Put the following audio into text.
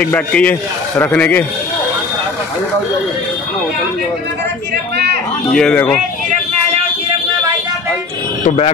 एक बैग के ये रखने के, ये देखो। तो बैग।